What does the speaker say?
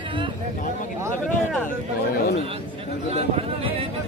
అవును.